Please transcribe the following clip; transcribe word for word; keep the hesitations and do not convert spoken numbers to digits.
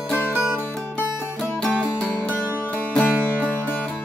(no speech)